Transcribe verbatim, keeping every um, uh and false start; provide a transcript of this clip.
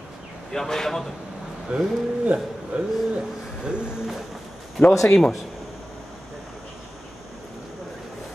Íbamos en la moto. Luego seguimos.